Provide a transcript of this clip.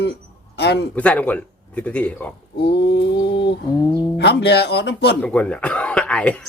อัน ผู้ชายน้ำกลน10 นาทีออก โอ้ โอ้ หำแหล่ออกน้ำก้น น้ำกลนเนี่ย ไอ